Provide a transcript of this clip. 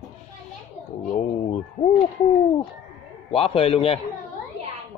Ui, quá phê luôn nha.